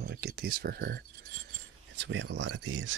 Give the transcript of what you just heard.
I would get these for her. And so we have a lot of these.